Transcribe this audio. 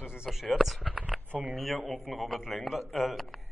Das ist ein Scherz von mir und dem Robert Lendler.